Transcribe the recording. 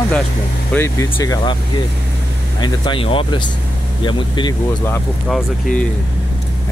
Comandante, bom, proibido chegar lá porque ainda está em obras e é muito perigoso lá por causa que